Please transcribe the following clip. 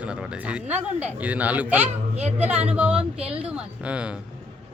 ఇది సన్నగుండే. ఇది నాలుగు అంటే ఎద్దుల అనుభవం తెలియదు మాకు. ఆ.